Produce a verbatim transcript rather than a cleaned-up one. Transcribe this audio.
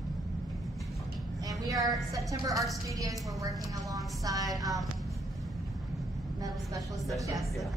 And we are, September Art Studios, we're working alongside um, Metal Specialists of Shasta. Yeah.